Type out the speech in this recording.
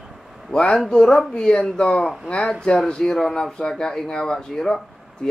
Wa antu rabbi yen to ngajar sira nafsaka ing awak sira.